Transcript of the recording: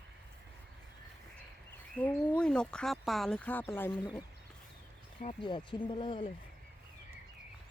โอ้ยนกคาบปลาหรือคาบอะไรไม่รู้ คาบเหยื่อชิ้นเบ้อเร่อเลย